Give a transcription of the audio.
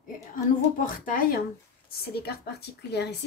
Un nouveau portail. C'est des cartes particulières ici.